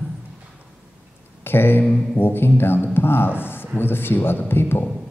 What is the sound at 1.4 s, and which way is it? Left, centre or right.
Speech, left.